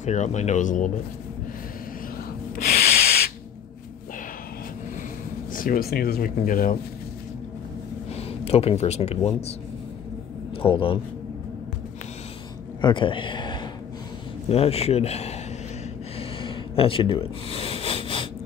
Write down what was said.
Clear out my nose a little bit. See what sneezes we can get out. Hoping for some good ones. Hold on. Okay. That should do it.